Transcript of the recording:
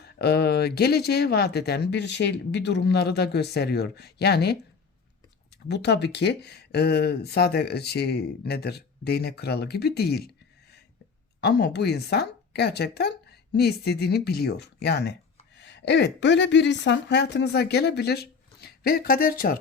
Geleceğe vaat eden bir şey, bir durumları da gösteriyor. Yani bu tabii ki sade şey nedir? Değnek kralı gibi değil. Ama bu insan gerçekten ne istediğini biliyor. Yani evet, böyle bir insan hayatınıza gelebilir ve kader çarkı.